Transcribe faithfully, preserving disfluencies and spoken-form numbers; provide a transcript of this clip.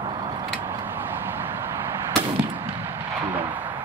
Two one.